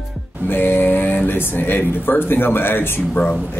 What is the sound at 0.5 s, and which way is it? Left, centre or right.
A man's voice, left.